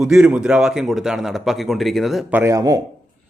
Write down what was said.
പുതിയൊരു മുദ്രാവാക്യം കൊടുത്താണ് നടപ്പാക്കിക്കൊണ്ടിരിക്കുന്നത്. പറയാമോ?